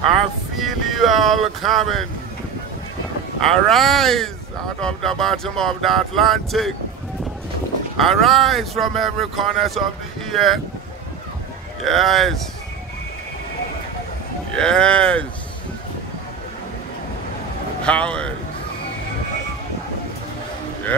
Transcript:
I feel you all coming. Arise out of the bottom of the Atlantic. Arise from every corner of the ear. Yes. Yes. Powers.